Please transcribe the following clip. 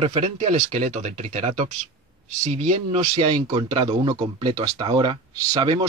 Referente al esqueleto del Triceratops, si bien no se ha encontrado uno completo hasta ahora, sabemos